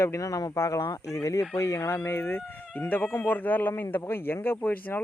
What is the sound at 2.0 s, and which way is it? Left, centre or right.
Speech, left.